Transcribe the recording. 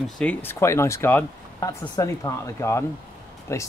See, it's quite a nice garden. That's the sunny part of the garden. They